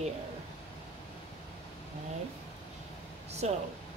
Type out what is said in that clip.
Right? So,